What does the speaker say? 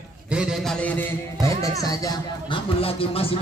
Dede kali ini pendek saja, namun lagi masih.